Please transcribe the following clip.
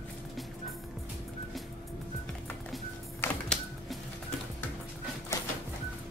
(no speech)